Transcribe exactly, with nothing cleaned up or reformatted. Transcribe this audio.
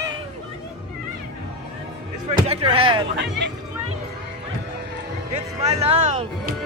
It's Projector Head. It's my love.